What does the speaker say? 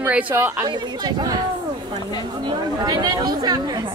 Rachel, I'm And then whole chapter.